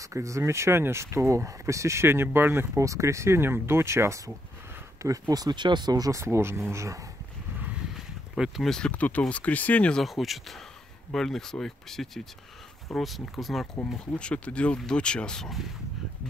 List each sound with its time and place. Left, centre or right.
0.0 s speech: right
2.8 s speech: right
5.3 s speech: right
8.6 s speech: centre
8.9 s speech: left
9.9 s speech: centre
14.1 s speech: centre